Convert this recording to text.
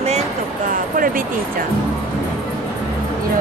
面とか、これベティちゃん。いろ